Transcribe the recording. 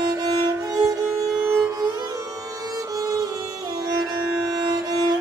(no speech)